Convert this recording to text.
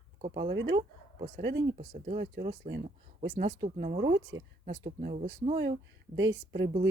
Вкопала відро, посередині посадила цю рослину. Ось наступному році, наступною весною, десь приблизно.